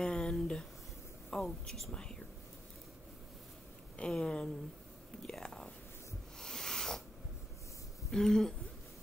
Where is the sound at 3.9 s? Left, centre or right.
Centre.